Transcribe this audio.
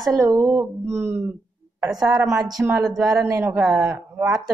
అసలు ప్రసార మాధ్యమాల ద్వారా నేను ఒక వార్త.